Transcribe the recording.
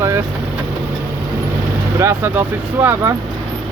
To jest prasa dosyć słaba.